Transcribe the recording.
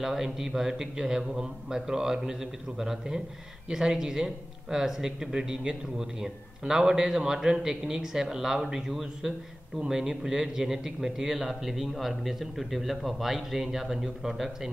अलावा एंटीबायोटिक जो है वो हम माइक्रो ऑर्गेनिज्म के थ्रू बनाते हैं। ये सारी चीज़ें सिलेक्टिव ब्रीडिंग के थ्रू होती हैं। Nowadays modern techniques have allowed use to manipulate genetic material of living organism to develop a wide range of new products and।